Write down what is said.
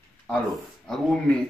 Allora, a gummi.